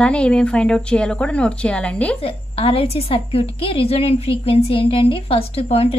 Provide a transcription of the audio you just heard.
అలానే ఏమేమి find out చేయాలో కూడా నోట్ చేయాలండి. ఆర్ఎల్సి సర్క్యూట్కి రిజోనెంట్ ఫ్రీక్వెన్సీ ఏంటండి? First point.